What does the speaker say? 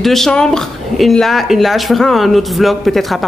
Deux chambres, une là, une là. Je ferai un autre vlog peut-être à partir.